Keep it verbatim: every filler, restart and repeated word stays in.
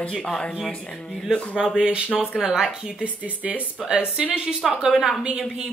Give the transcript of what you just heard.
You, you, you look rubbish, no one's gonna like you, this, this, this. But as soon as you start going out meeting people,